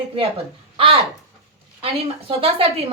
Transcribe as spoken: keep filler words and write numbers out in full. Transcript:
क्रियापद आर आणि स्वतःसाठी.